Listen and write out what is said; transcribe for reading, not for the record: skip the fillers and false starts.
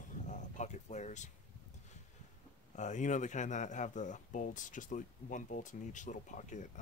pocket flares. You know, the kind that have the bolts, just the one bolt in each little pocket.